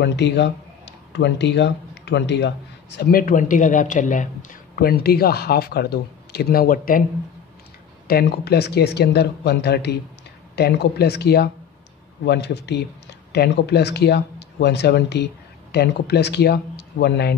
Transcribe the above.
20 का, 20 का, 20 का, सब में 20 का गैप चल रहा है। 20 का हाफ कर दो, कितना हुआ 10, 10 को प्लस किया इसके अंदर 130, 10 को प्लस किया 150, 10 को प्लस किया 170, 10 को प्लस किया 190।